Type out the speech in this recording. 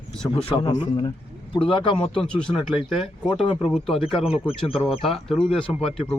శంకుస్థాపనలు. ఇప్పుడు దాకా మొత్తం చూసినట్లయితే కూటమి ప్రభుత్వం అధికారంలోకి వచ్చిన తర్వాత తెలుగుదేశం పార్టీ ప్రభుత్వం.